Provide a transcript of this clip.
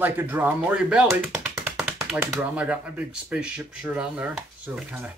Like a drum, or your belly like a drum. I got my big spaceship shirt on there, so it kind of